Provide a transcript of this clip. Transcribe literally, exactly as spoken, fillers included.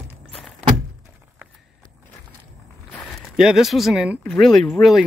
Yeah, this was an really, really